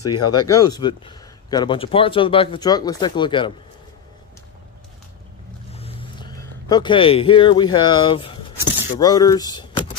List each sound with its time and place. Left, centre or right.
0.0 s speech: centre
5.7 s a sound: left
9.0 s speech: centre